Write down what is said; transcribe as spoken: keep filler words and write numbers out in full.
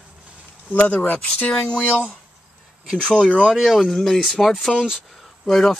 Leather-wrapped steering wheel. Control your audio and many smartphones right off.